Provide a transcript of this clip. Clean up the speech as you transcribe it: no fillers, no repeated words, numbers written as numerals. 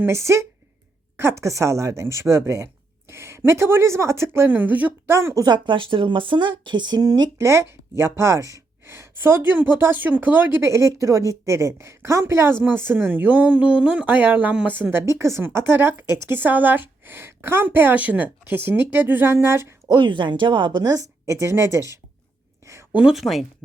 Katkı sağlar demiş böbreğe. Metabolizma atıklarının vücuttan uzaklaştırılmasını kesinlikle yapar. Sodyum, potasyum, klor gibi elektrolitlerin kan plazmasının yoğunluğunun ayarlanmasında bir kısım atarak etki sağlar. Kan pH'ını kesinlikle düzenler. O yüzden cevabınız Edirne'dir. Unutmayın.